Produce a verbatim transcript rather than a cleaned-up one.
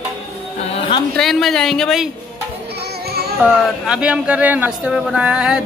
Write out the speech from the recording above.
हम ट्रेन में जाएंगे भाई। और अभी हम कर रहे हैं नाश्ते में बनाया है।